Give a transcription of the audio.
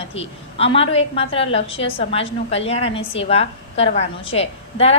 નથી. અમારું એકમાત્ર લક્ષ્ય સમાજનું કલ્યાણ અને સેવા કરવાનું છે. ધારા.